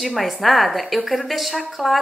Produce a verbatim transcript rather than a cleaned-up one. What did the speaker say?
De mais nada, eu quero deixar claro